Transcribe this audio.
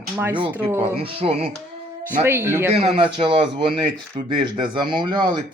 Майстру Ёлки-палки, ну що, ну, швеї людина якось. почала дзвонити туди ж, де замовляли.